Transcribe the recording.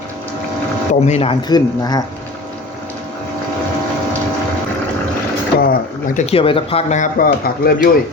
ต้มให้นานขึ้นนะฮะ ก็หลังจากเคี่ยวไปสักพักนะครับ ก็ผักเริ่มยุ่ย